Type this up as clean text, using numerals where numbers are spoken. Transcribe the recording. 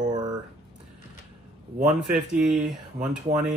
For 150, 120.